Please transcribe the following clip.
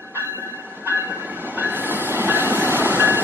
(no speech)